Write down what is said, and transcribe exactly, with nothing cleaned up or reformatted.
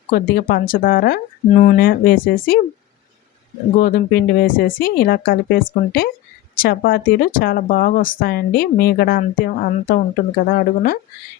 కొద్దిగా పంచదార, నూనె వేసేసి, గోధుమ పిండి వేసేసి ఇలా కలిపేసుకుంటే చపాతీలు చాలా బాగా వస్తాయండి. మీగడ అంతే అంతా ఉంటుంది కదా అడుగున.